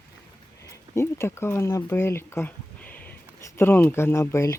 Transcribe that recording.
І така Анабелька. Стронг Анабелька.